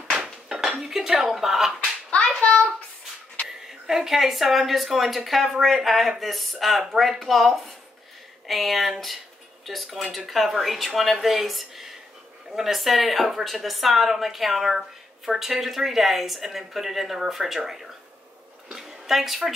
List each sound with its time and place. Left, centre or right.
0.7 s speech: centre
1.8 s slap: left
3.8 s speech: centre
18.7 s a sound: centre